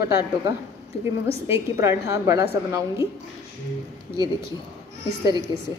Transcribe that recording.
Potato का, क्योंकि मैं बस एक ही पराठा बड़ा सा बनाऊंगी। ये देखिए इस तरीके से।